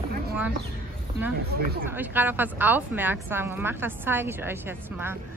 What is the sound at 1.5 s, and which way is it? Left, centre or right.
Speech, right.